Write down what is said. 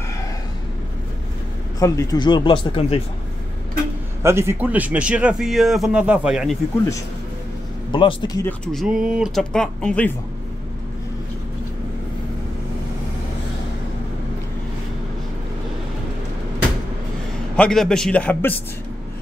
خلي toujours بلاصتك نظيفة، هذه في كلش، ماشي غير في النظافة، يعني في كلش بلاصتك يليق toujours تبقى نظيفة. هكذا باش الا حبست.